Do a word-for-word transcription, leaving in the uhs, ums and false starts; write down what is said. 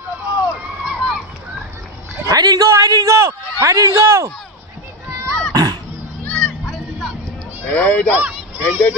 I didn't go, I didn't go, I didn't go. Eh, dah. Pendek.